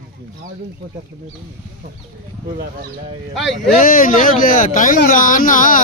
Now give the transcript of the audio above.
ఏ లేదు, టైం అన్న.